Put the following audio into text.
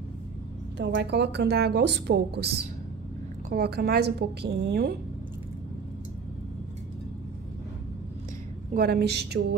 Então, vai colocando a água aos poucos. Coloca mais um pouquinho. Agora mistura.